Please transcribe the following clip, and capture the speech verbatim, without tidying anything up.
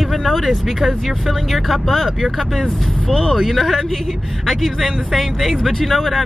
Even notice because you're filling your cup up. Your cup is full, you know what I mean? I keep saying the same things, but you know what I